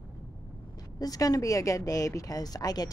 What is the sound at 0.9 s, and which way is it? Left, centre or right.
Speech, left.